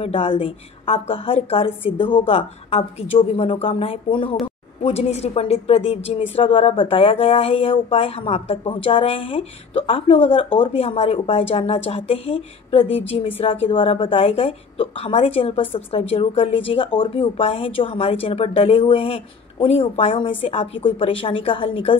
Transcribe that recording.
डाल दें, आपका हर कार्य सिद्ध होगा, आपकी जो भी मनोकामना है पूर्ण होगा। पूजनीय श्री पंडित प्रदीप जी मिश्रा द्वारा बताया गया है यह उपाय हम आप तक पहुंचा रहे हैं। तो आप लोग अगर और भी हमारे उपाय जानना चाहते हैं प्रदीप जी मिश्रा के द्वारा बताए गए, तो हमारे चैनल पर सब्सक्राइब जरूर कर लीजिएगा। और भी उपाय हैं जो हमारे चैनल पर डले हुए हैं, उन्हीं उपायों में से आपकी कोई परेशानी का हल निकल।